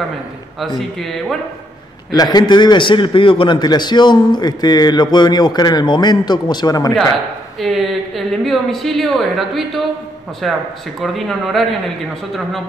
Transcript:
Exactamente. Así que, bueno. La gente debe hacer el pedido con antelación, lo puede venir a buscar en el momento, ¿cómo se van a manejar? Mirá, el envío a domicilio es gratuito, o sea, se coordina un horario en el que nosotros no